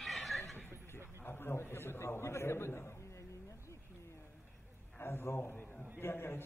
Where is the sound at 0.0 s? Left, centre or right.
Centre.